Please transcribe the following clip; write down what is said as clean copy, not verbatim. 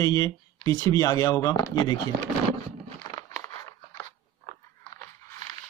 ये पीछे भी आ गया होगा, ये देखिए।